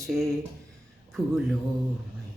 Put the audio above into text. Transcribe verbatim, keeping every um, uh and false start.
છે. ફૂલો.